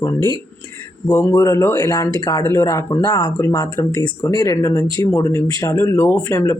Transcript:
గోంగూరలో ఎలాంటి కాడలు రాకుండా ఆకులు మాత్రం తీసుకొని 2 నుంచి 3 నిమిషాలు లో ఫ్లేమ్లో.